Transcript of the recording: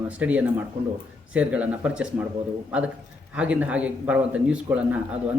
ಸ್ಟಡಿಯನ್ನು ಮಾಡಿಕೊಂಡು ಶೇರ್ಗಳನ್ನು ಪರ್ಚೇಸ್ ಮಾಡ್ಬೋದು. ಅದಕ್ಕೆ ಹಾಗಿಂದ ಹಾಗೆ ಬರುವಂಥ ನ್ಯೂಸ್ಗಳನ್ನು ಅದು.